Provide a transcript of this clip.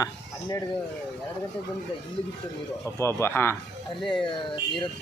12, 2 ಗಂಟೆಗೆ ಬಂದಿದ್ದೆ, ಇಲ್ಲಿ ಬಿತ್ತು ನೀರು. ಅಪ್ಪ ಅಬ್ಬ, ಹಾಂ. ಅಲ್ಲೇ ನೀರು.